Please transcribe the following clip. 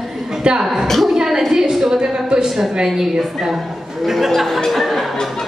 Так, ну я надеюсь, что вот это точно твоя невеста.